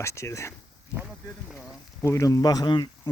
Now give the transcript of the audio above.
Gedir. Buyurun, baxın.